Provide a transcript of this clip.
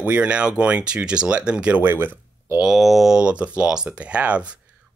We are now going to just let them get away with all of the flaws that they have.